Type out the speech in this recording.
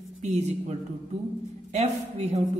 P is equal to 2. F we have to